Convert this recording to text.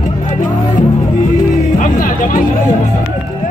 Amsa jama'a.